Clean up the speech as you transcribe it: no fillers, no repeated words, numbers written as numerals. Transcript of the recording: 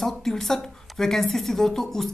163 vacancy थी दोस्तों।